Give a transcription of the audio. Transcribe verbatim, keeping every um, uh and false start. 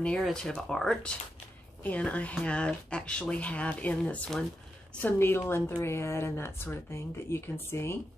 Narrative art. And I have actually have in this one some needle and thread and that sort of thing that you can see.